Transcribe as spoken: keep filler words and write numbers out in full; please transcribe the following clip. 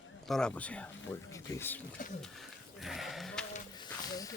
떠나보세요. 뭐 이렇게 돼 있습니다.